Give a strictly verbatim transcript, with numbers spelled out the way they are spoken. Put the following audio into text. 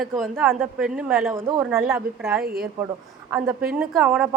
வந்து அந்த பெண்ணு மேலே வந்து ஒரு நல்ல அபிப்பிராயம் ஏற்படும். அந்த பெண்ணுக்கு அவனை.